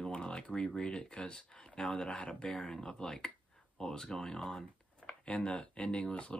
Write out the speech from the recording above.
Want to like reread it because now that I had a bearing of like what was going on, and the ending was a little.